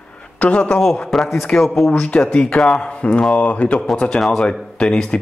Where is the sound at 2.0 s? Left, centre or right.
Centre.